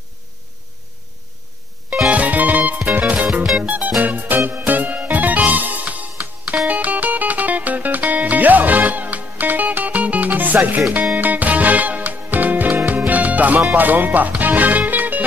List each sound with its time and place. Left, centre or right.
2.0 s music: right
13.7 s speech: right
14.9 s music: right